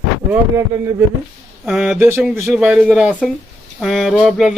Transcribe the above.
র ব্লাড লাইনের বেবি। দেশ এবং দেশের বাইরে যারা আছেন, র ব্লাড।